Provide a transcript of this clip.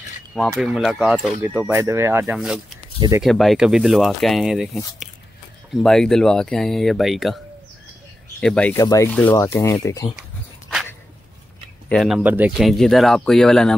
वहाँ पे मुलाकात होगी। तो bye the way आज हम लोग ये देखें बाइक अभी दिलवा के आए हैं, ये देखें बाइक दिलवा के आए हैं, ये बाइक का बाइक दिलवा के आए हैं। देखें ये नंबर देखें, जिधर आपको ये वाला नंबर।